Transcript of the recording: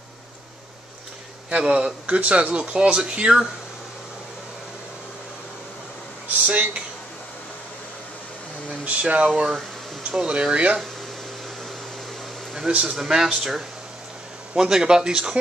Have a good sized little closet here, sink, and then shower and toilet area. And this is the master. One thing about these